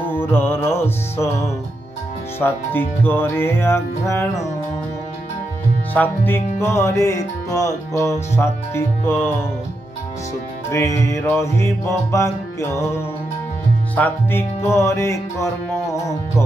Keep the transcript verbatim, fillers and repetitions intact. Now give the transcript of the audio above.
ରସ, ସାତ୍ୱିକରେ ଆଘ୍ରାଣ, ସାତ୍ୱିକରେ ତ୍ୱକ, ସାତ୍ୱିକ ସୂତ୍ରେ ରହିବ ବାକ୍ୟ, ସାତ୍ୱିକରେ କର୍ମ।